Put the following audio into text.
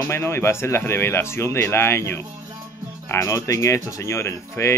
Y va a ser la revelación del año. Anoten esto, señor, el